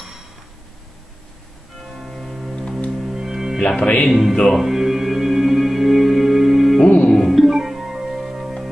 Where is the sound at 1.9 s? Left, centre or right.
Centre.